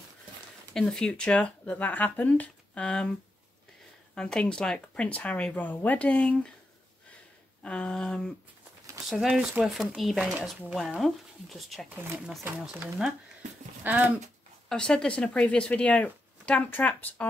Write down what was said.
in the future that that happened. And things like Prince Harry Royal Wedding. So those were from eBay as well. I'm just checking that nothing else is in there. I've said this in a previous video, damp traps are